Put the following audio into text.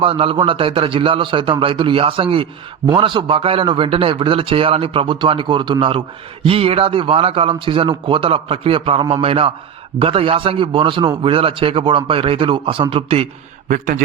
నల్గొండ తదితర జిల్లాల్లో సైతం రైతులు యాసంగి బోనసు బకాయిలను వెంటనే విడుదల చేయాలని ప్రభుత్వాన్ని కోరుతున్నారు. ఈ ఏడాది వానాకాలం సీజను కోతల ప్రక్రియ ప్రారంభమైన గత యాసంగి బోనసును విడుదల చేయకపోవడంపై రైతులు అసంతృప్తి వ్యక్తం.